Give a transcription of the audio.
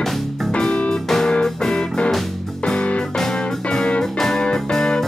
(no speech)